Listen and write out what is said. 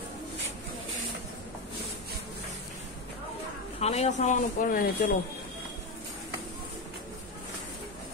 खाने का सामान ऊपर में है, चलो।